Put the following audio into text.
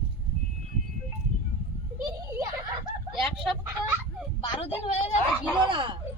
এক সপ্তাহ 12 দিন হয়ে গেছে। না।